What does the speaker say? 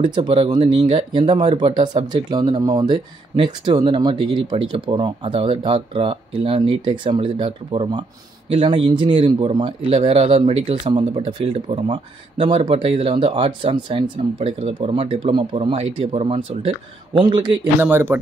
முடித்த பிறகு வந்து நீங்கள் எந்த மாதிரிப்பட்ட சப்ஜெக்டில் வந்து நம்ம வந்து நெக்ஸ்ட்டு வந்து நம்ம டிகிரி படிக்க போகிறோம், அதாவது டாக்டரா, இல்லைனா நீட் எக்ஸாம் எழுதி டாக்டர் போகிறோமா, இல்லைனா இன்ஜினியரிங் போகிறோமா, இல்லை வேறு ஏதாவது மெடிக்கல் சம்மந்தப்பட்ட ஃபீல்டு போகிறோமா, இந்த மாதிரிப்பட்ட இதில் வந்து arts and science நம்ம படிக்கிறத போகிறோமா, டிப்ளமோ போகிறோமா, ஐடிஐ போகிறோமான்னு சொல்லிட்டு உங்களுக்கு எந்த மாதிரிப்பட்ட.